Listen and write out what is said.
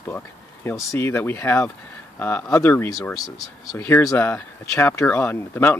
Book, you'll see that we have other resources. So here's a chapter on the Mountain.